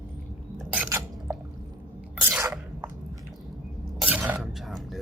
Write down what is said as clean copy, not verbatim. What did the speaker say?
ฉ่ำๆเด้